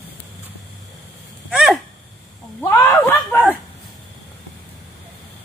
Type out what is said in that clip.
Allahu Akbar.